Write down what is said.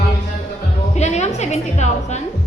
Pila ni ma'am? 70,000?